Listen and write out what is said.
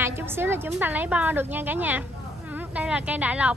Chút xíu là chúng ta lấy bo được nha cả nhà. Đây là cây đại lộc.